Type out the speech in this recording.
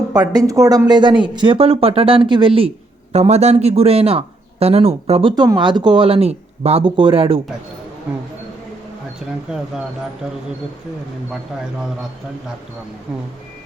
పట్టించుకోవడం లేదని, చేపలు పట్టడానికి వెళ్లి ప్రమాదానికి గురైన తనను ప్రభుత్వం ఆదుకోవాలని బాబు కోరాడు. వచ్చినాక డాక్టర్ చూపిస్తే నేను బట్ట హైదరాబాద్ రాస్తా అని డాక్టర్ అన్నాడు.